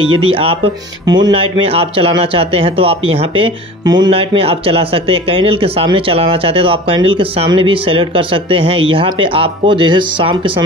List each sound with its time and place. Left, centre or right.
0.1 s speech: right